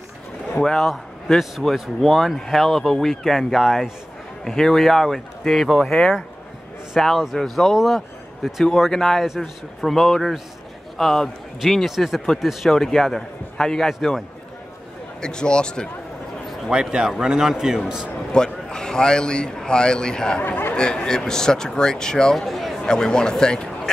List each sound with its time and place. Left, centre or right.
0.6 s a man's voice: centre
9.2 s speech: centre
9.8 s speech: centre
12.7 s a man's voice: centre
15.1 s a man's voice: centre
16.9 s a man's voice: centre
18.3 s a man's voice: centre
20.4 s speech: left
20.7 s a man's voice: centre
22.8 s a man's voice: centre